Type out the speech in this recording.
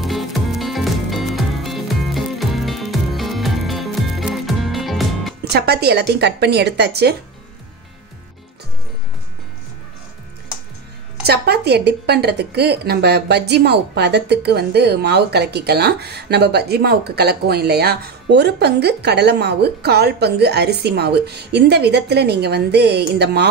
சப்பாத்தி எல்லாத்தையும் கட் பண்ணி எடுத்தாச்சு. சப்பாத்தியை டிப் பண்ணுறதுக்கு நம்ம பஜ்ஜி மாவு பதத்துக்கு வந்து மாவு கலக்கிக்கலாம். நம்ம பஜ்ஜி மாவுக்கு கலக்குவோம் இல்லையா, ஒரு பங்கு கடலை மாவு, கால் பங்கு அரிசி மாவு. இந்த விதத்தில் நீங்கள் வந்து இந்த மாவு